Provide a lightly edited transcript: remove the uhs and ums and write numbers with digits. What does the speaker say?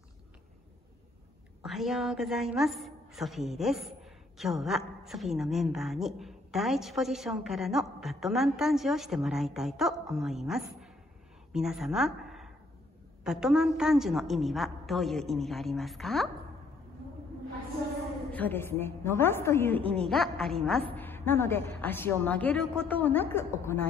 おはようございます。ソフィーです。今日はソフィーのメンバーに第一ポジションからのバットマンタンジュをしてもらいたいと思います。皆様、バットマンタンジュの意味はどういう意味がありますか？そうですね、伸ばすという意味があります。なので足を曲げることなく行